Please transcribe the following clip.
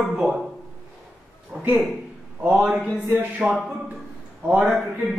Football, okay, or you can say a shot put or a cricket.